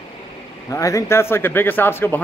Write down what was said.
I think that's like the biggest obstacle behind.